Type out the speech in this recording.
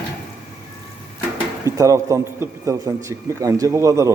Bir taraftan tutup bir taraftan çekmek anca bu kadar olur.